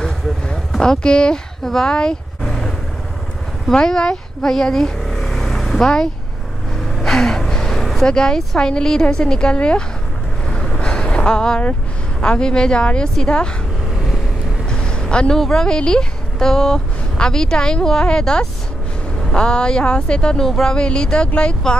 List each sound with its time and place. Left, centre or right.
0.0 s a sound: centre
3.7 s vehicle: centre
5.7 s speech: centre
10.5 s vehicle: centre
10.8 s a sound: centre
12.2 s speech: centre
14.7 s a sound: centre
15.3 s speech: centre
20.4 s speech: centre
20.7 s speech: centre